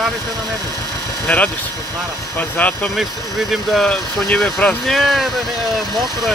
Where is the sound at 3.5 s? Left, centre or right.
Centre.